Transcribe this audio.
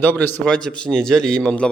Dobry, słuchajcie, przy niedzieli mam dla